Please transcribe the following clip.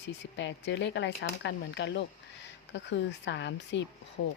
48 เจอเลขอะไรซ้ำกันเหมือนกันลูก ก็คือ 36